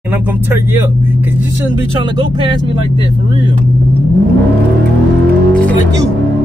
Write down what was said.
And I'm going to tear you up. Because you shouldn't be trying to go past me like that, for real. Just like you.